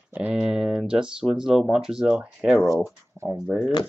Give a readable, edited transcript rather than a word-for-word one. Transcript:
And Justise Winslow, Montrezl Harrell on this.